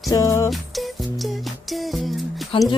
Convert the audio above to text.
저 간주.